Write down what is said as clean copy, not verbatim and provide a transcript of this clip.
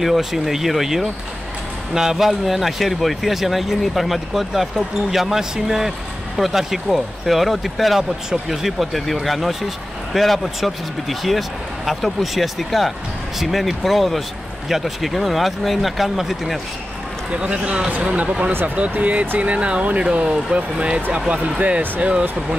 Όσοι είναι γύρω-γύρω, να βάλουν ένα χέρι βοηθείας για να γίνει η πραγματικότητα αυτό που για μας είναι πρωταρχικό. Θεωρώ ότι πέρα από τις οποιοσδήποτε διοργανώσεις, πέρα από τις όποιες επιτυχίες, αυτό που ουσιαστικά σημαίνει πρόοδος για το συγκεκριμένο άθλημα είναι να κάνουμε αυτή την αίθουσα. Και εγώ θα ήθελα να πω πάνω σε αυτό ότι έτσι είναι ένα όνειρο που έχουμε έτσι, από αθλητές έως προπονητές.